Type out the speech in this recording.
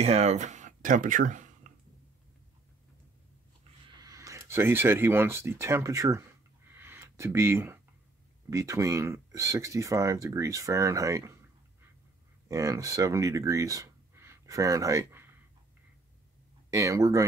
We have temperature. So he said he wants the temperature to be between 65 degrees Fahrenheit and 70 degrees Fahrenheit. And we're going